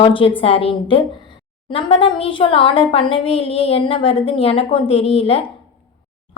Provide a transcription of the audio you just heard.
Georgette சாரீன்ட்டு. நம்ம தான் மீஷோவில் ஆர்டர் பண்ணவே இல்லையே, என்ன வருதுன்னு எனக்கும் தெரியல.